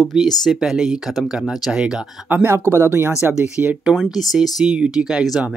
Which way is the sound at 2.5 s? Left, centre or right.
Right.